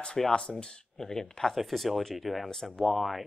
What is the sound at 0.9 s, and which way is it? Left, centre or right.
Speech, centre.